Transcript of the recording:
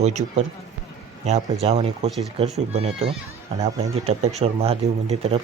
ટોચ ઉપર. ત્યાં આપણે જવાની કોશિશ કરશું બને તો. અને આપણે અહીંથી ટપકેશ્વર મહાદેવ મંદિર તરફ.